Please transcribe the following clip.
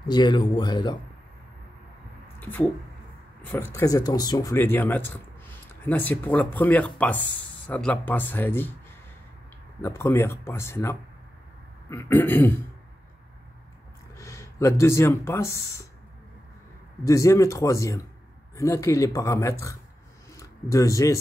ديالو هو هذا. Il faut faire très attention في les diamètres. هنا c'est pour la première passe، هاد la passe هادي la première passe هنا. La deuxième passe, deuxième et troisième. هنا كاين les paramètres 2G.